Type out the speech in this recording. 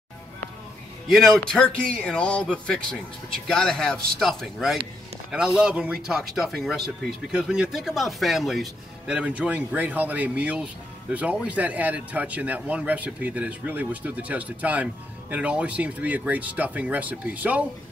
You know, turkey and all the fixings, but you gotta have stuffing, right? And I love when we talk stuffing recipes because when you think about families that are enjoying great holiday meals, there's always that added touch in that one recipe that has really withstood the test of time, and it always seems to be a great stuffing recipe. So